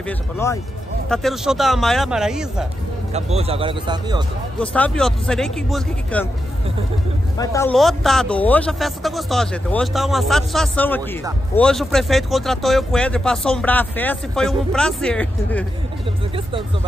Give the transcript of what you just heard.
Cerveja pra nós. Tá tendo show da Maiara Maraísa? Acabou já, agora é Gustavo Mioto. Gustavo Mioto, não sei nem que música que canta. Mas tá lotado. Hoje a festa tá gostosa, gente. Hoje tá uma satisfação aqui. Hoje o prefeito contratou eu com o Éder pra assombrar a festa e foi um prazer. Questão de.